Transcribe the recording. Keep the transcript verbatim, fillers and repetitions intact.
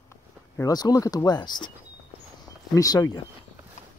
Here, let's go look at the west. Let me show you.